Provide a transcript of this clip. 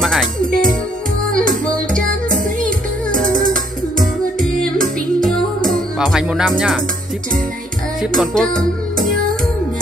Màn ảnh. Bảo hành 1 năm nhá. Ship toàn quốc.